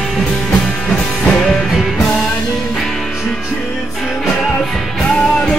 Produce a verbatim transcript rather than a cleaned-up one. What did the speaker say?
切なに敷き詰めあの。